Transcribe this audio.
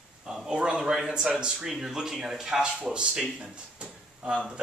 Over on the right-hand side of the screen, you're looking at a cash flow statement. But